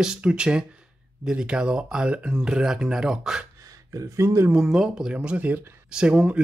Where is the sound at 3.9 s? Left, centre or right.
Right.